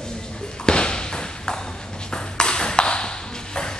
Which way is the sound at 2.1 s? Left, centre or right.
Left.